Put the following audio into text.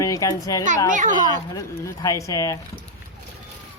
เมริกันแชร์หรือลาวแชร์หรือไทยแชร์